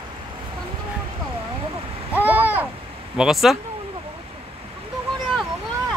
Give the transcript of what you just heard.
먹었다. 먹었어? 청동오리가 먹었어. 청동오리야 먹어.